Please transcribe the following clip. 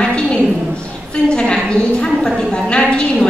ที่ 1 ซึ่งขณะนี้ท่านปฏิบัติหน้าที่หน่วย